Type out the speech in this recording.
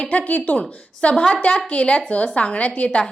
बैठकीतून सभात्याग केल्याचं सांगण्यात येत आहे.